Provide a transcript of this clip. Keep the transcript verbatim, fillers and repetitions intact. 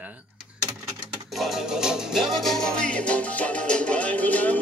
That. Never gonna leave.